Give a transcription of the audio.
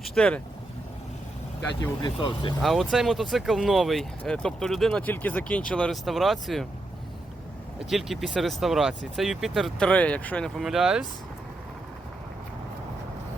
4. П'ятій в обліцовці. А оцей мотоцикл новий. Тобто людина тільки закінчила реставрацію. Тільки після реставрації. Це Юпітер 3, якщо я не помиляюсь.